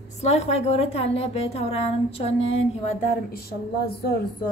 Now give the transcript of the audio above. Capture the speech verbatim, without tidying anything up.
سڵاوی خوای گەورەتان لێ بێت هاوڕێیانم، چۆنن؟ هیوادارم ئیشەڵڵا زۆر زۆر.